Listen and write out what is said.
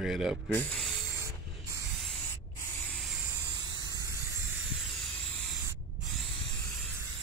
Right up here.